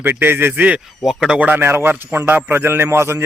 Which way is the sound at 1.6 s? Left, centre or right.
Right.